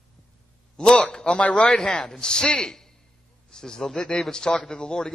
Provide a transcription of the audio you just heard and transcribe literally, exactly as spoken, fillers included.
Look on my right hand and see. This is the, David's talking to the Lord. He